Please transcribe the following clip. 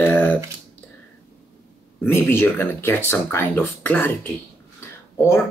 maybe you're going to get some kind of clarity, or